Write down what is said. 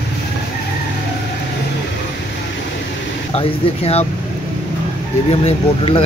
Eyes देखें आप, ये भी हमने इम्पोर्टेड लगाई।